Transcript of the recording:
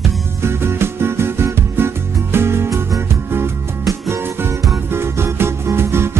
(no speech)